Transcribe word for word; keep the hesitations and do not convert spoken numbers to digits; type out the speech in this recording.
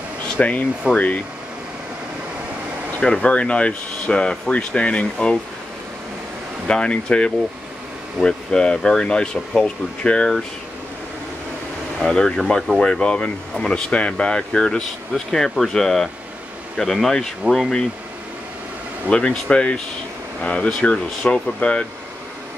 Stain free. It's got a very nice uh, freestanding oak dining table with uh, very nice upholstered chairs. Uh, there's your microwave oven. I'm gonna stand back here. This, this camper's uh, got a nice roomy living space. Uh, this here is a sofa bed.